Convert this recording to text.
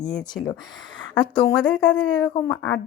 গিয়েছিল। আর তোমাদের কাদের এরকম আড্ডা।